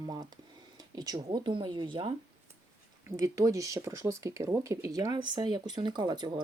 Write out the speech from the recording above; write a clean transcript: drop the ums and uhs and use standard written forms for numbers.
І чого, думаю я, відтоді ще пройшло скільки років, і я все якось уникала цього.